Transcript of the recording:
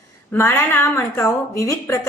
માળાના આ મણકાઓ વિવિધ પ્રકાર.